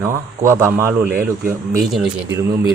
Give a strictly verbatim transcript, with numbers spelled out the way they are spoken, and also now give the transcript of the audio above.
နော်ကိုကဘာမှားလို့လဲလို့ပြောမေးချင်လို့ရှိရင်ဒီလိုမျိုးမေး။